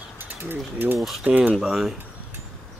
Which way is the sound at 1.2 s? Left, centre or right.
Right.